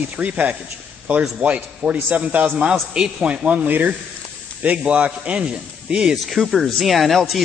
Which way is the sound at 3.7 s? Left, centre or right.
Right.